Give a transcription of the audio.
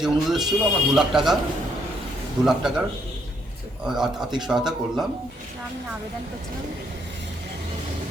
যে অনুরোধ এসেছিলো, আমরা 2 লাখ টাকার আর্থিক সহায়তা করলাম। আমি আবেদন করছিলাম।